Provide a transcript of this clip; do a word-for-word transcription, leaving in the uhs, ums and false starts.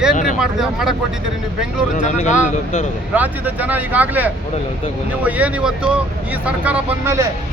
ಏನ್ರಿ ಮಾಡ್ದೆ ಮಾಡಕ್ ಕೊಟ್ಟಿದ್ದೀರಿ ನೀವು ಬೆಂಗಳೂರು ಜನ? ರಾಜ್ಯದ ಜನ ಈಗಾಗಲೇ ನೀವು ಏನಿವತ್ತು ಈ ಸರ್ಕಾರ ಬಂದ್ಮೇಲೆ.